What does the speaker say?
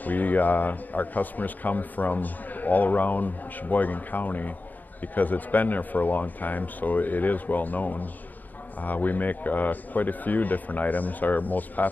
Our customers come from all around Sheboygan County because it's been there for a long time, so it is well known. We make quite a few different items. Our most